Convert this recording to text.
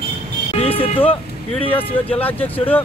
B Siddhu, PDS జిల్లా అధ్యక్షుడు.